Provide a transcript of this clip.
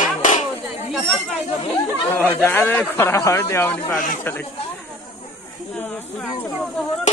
ओ जाने खराब है हमनी बाद में चले।